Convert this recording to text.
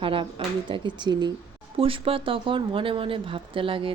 খারাপ, আমি তাকে চিনি। পুষ্পা তখন মনে মনে ভাবতে লাগে।